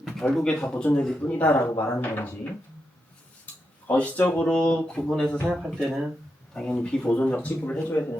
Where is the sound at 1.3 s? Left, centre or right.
Left.